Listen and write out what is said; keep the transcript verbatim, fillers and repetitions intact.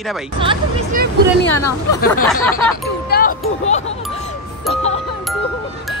है भाई। सात रुपए से पूरा नहीं आना। टूटा हुआ।